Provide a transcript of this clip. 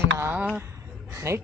Night.